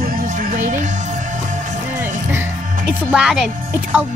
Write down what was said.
Just waiting. It's Aladdin. It's